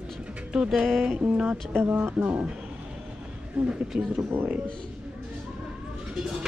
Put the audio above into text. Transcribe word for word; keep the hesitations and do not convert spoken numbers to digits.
Today, not ever, no. Oh, look at these little boys.